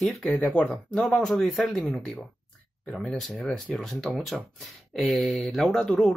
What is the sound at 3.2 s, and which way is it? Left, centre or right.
Speech, centre.